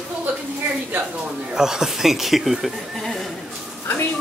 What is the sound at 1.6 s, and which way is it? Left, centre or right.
Speech, centre.